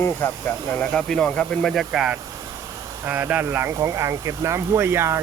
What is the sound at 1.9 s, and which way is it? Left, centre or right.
Speech, centre.